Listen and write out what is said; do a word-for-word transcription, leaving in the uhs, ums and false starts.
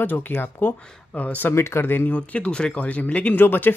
जो कि आपको सबमिट कर देनी होती है दूसरे कॉलेज में। लेकिन जो बच्चे।